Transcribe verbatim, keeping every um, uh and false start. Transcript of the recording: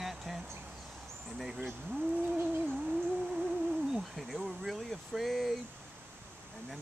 That tent, and they heard woo, and they were really afraid. And then